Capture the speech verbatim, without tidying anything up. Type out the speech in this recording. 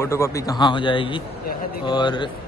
Photocopy कहाँ हो जाएगी। और।